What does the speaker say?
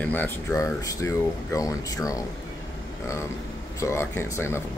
And Mashing Dryer is still going strong. So I can't say enough about